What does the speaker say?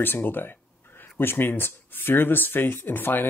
Single day, which means fearless faith in finance.